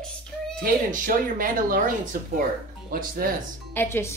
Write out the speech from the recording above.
Tayden, show your Mandalorian support. What's this? Etch a.